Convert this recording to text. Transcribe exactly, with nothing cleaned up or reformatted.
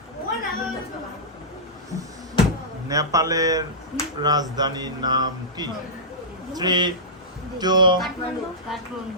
নেপালের রাজধানীর নাম কি? Three, two. Kathmandu.